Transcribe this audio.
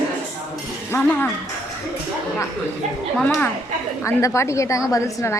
மாமா மாமா, அந்த பாட்டி கேட்டாங்க, பதில் சொன்னா.